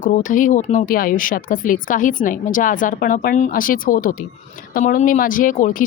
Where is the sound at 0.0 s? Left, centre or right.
Left.